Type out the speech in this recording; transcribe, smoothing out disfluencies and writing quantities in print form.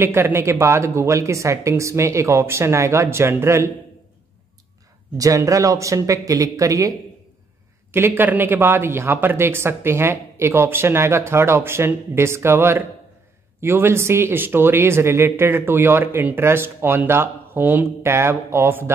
Click करने के बाद गूगल की सेटिंग्स में एक ऑप्शन आएगा general. General option पे क्लिक करिए। क्लिक करने के बाद यहां पर देख सकते हैं एक ऑप्शन आएगा, third option discover. You will see stories related to your interest on the home tab of the